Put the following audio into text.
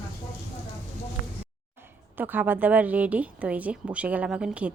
তো খাবার দাবার রেডি, তো এই যে বসে গেলাম এখন খেতে।